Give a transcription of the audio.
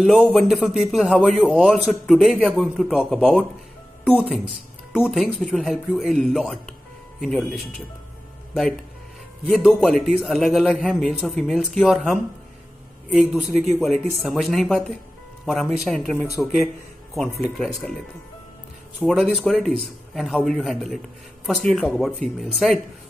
Hello wonderful people, how are you all? So today we are going to talk about two things which will help you a lot in your relationship, right? ये दो qualities अलग अलग हैं mails और females की, और हम एक दूसरे की क्वालिटीज समझ नहीं पाते और हमेशा इंटरमिक्स होके कॉन्फ्लिक्ट राइज कर लेते हैं। So what are these qualities and how will you handle it? Firstly, we'll talk about females, right?